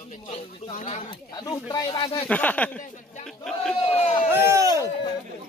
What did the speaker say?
Đuh trei ban thôi.